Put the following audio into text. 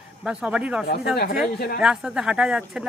বা সবারই অসুবিধা হচ্ছে, রাস্তাতে হাঁটা যাচ্ছে না।